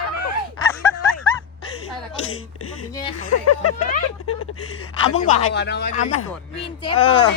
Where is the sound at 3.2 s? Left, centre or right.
Left.